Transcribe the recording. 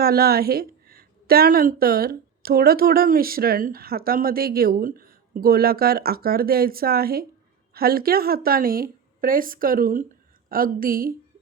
झालं आहे. त्यानंतर थोडं थोडं मिश्रण हातामध्ये घेऊन गोलाकार आकार द्यायचा आहे. हलक्या हाताने प्रेस करून अगदी.